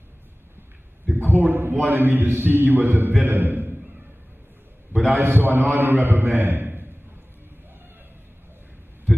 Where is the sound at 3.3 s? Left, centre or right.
Right.